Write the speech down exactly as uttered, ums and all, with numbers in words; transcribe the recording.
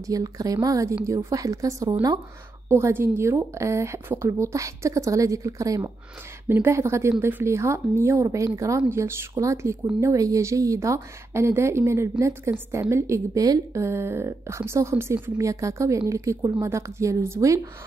ديال الكريمة غادي نديرو في واحد الكاسرونه وغادي نديرو آه، فوق البوطه حتى كتغلى ديك الكريمة. من بعد غادي نضيف ليها مية وأربعين غرام ديال الشوكولات اللي يكون نوعية جيدة. أنا دائما البنات كنستعمل اكبال آه، خمسة وخمسين في المية كاكاو، يعني اللي كيكون المذاق ديالو زوين.